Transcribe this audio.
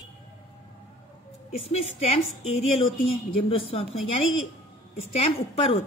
इसमें stems aerial होती हैं जिम्नोस्पर्म्स में, यानी कि स्टेम ऊपर होते।